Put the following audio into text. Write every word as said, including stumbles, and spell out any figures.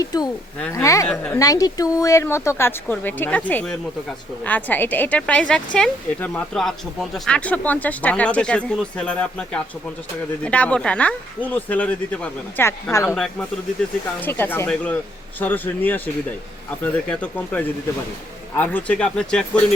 Two. হ্যাঁ, হ্যাঁ, হ্যাঁ, নাইনটি টু এর মতো কাজ করবে, ঠিক আছে? নাইনটি টু এর মতো কাজ করবে। আচ্ছা, এটা এটার প্রাইস রাখছেন? এটা মাত্র আটশো পঞ্চাশ টাকা। আটশো পঞ্চাশ টাকা, ঠিক আছে। বাংলাদেশের কোন সেলারে আপনাকে আটশো পঞ্চাশ টাকা দিয়ে দিতে পারবে ডাবোটা না? কোনো সেলারে দিতে পারবে না। কারণ যাক, ভালো। আমরা একমাত্র দিতেছি, কারণ হচ্ছে ঠিক আছে। আমরা এগুলো সরাসরি নিয়ে আসি বিদায় আপনাদেরকে এত কম প্রাইসে দিতে পারি। আর হচ্ছে কি আপনি চেক করে।